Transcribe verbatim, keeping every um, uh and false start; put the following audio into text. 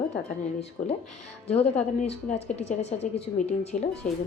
তাতানের স্কুলে। যেহেতু তাতানের স্কুলে আজকে টিচারের সাথে কিছু মিটিং ছিল, সেই জন্য।